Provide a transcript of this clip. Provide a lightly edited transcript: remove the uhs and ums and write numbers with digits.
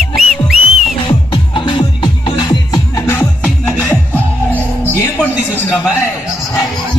ఏం పండు తీసుకొచ్చిందిరా బాయ్?